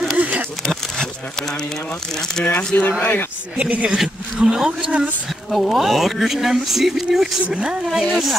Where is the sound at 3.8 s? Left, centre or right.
Centre.